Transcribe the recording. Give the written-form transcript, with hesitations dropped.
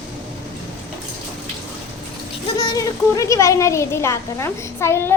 ഇതൊന്നൊരു കുറുകി വരുന്ന രീതിയിലാക്കണം. സൈഡിൽ.